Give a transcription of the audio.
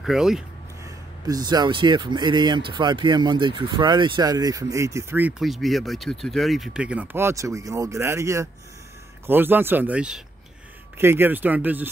Curley. Business hours here from 8 a.m. to 5 p.m. Monday through Friday, Saturday from 8 to 3. Please be here by 2, 2:30 if you're picking up parts so we can all get out of here. Closed on Sundays. If you can't get us during business